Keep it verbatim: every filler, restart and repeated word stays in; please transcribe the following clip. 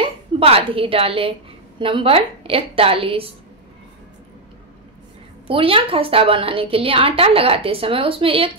बाद ही डालें। नंबर इकतालीस, पूरियां खस्ता बनाने के लिए आटा लगाते समय उसमें एक।